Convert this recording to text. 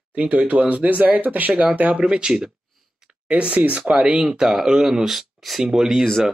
38 anos no deserto até chegar na Terra Prometida. Esses 40 anos que simboliza